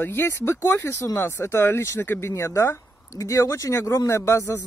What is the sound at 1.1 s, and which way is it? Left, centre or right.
Speech, left.